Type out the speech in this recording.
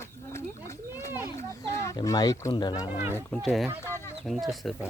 Mic ఉండాలి, mic ఉంటే మంచిగా వస్తుంది.